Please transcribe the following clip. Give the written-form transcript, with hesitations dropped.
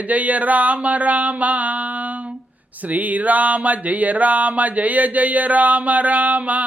Jaya Rama Rama, Srirama Jaya Rama Jaya Jaya Rama Rama.